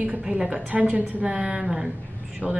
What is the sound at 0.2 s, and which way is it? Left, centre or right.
Speech, centre.